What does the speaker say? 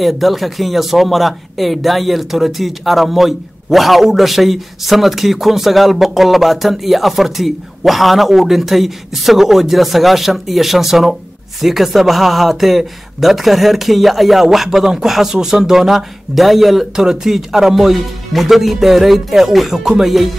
Ee dalka Kenya soo mara ee Daniel Toroitich arap Moi. Waxa uu dhashay sanadkii 1924-tii, waxaana uu dhintay isaga oo jira 95 sano. Si kastaba ha ahaatee, dadka reer Kenya ayaa wax badan ku xasuusan doona Daniel Toroitich arap Moi muddadii dheerayd ee uu xukumayey.